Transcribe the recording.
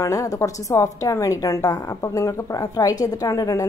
അത് കുറച്ച് സോഫ്റ്റ് ആകാൻ വേണ്ടിയിട്ടാണ് കേട്ടോ. അപ്പോൾ നിങ്ങൾക്ക് ഫ്രൈ ചെയ്തിട്ടാണ് ഇടണത്.